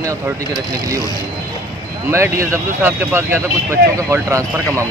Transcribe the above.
Authority के रखने के लिए होती है। मैं DSW साहब के पास गया था, कुछ बच्चों के हॉल ट्रांसफ़र का मामला।